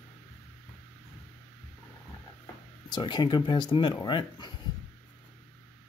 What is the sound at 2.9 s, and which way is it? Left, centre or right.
Speech, centre.